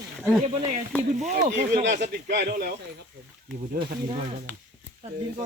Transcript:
เดี๋ยวบ่แน่จีบุญโบ จีพื้นหน้าสติกใกล้แล้ว อยู่เด้อสักนิดหน่อยแล้วกัน ตัดดิน